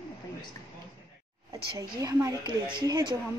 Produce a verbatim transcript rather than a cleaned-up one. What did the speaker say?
Use करते हैं। अच्छा, ये हमारी कलेजी है जो हम।